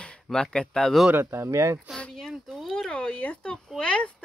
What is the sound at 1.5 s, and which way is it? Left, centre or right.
Speech, right.